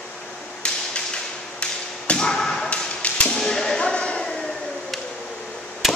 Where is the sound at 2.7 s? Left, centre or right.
Left.